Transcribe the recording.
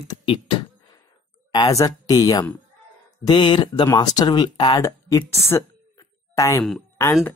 It as a TM. There the master will add its time and.